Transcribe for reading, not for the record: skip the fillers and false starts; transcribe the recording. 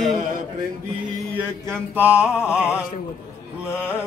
Aprendi a cantar.